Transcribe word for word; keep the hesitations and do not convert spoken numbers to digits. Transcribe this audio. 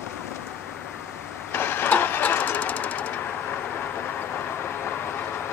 (no speech)